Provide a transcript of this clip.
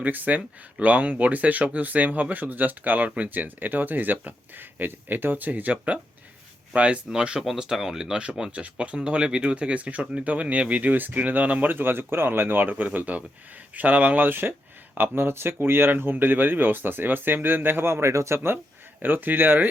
Fabric same, long body size সব কিছু same হবে, শুধু just colour print change. এটা হচ্ছে হিজাবটা, এই যে এটা হচ্ছে হিজাবটা। প্রাইস 950 টাকা অনলি, 950। পছন্দ হলে ভিডিও থেকে স্ক্রিনশট নিতে হবে, নিয়ে ভিডিও স্ক্রিনে দেওয়া নাম্বারে যোগাযোগ করে অনলাইনে অর্ডার করে ফেলতে হবে। সারা বাংলাদেশে আপনার হচ্ছে courier and home ডেলিভারির ব্যবস্থা আছে। এবার সেম ডিজাইন দেখাবো আমরা। এটা হচ্ছে আপনার এরও 3 লেয়ারের।